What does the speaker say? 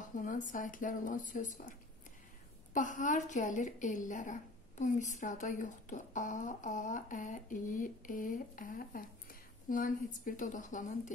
Dodaqlanan saitlər olan söz var. Bahar gəlir ellərə. Bu misrada yoxdur. A, A, Ə, İ, E, Ə, Ə. Bunların heç biri dodaqlanan deyil.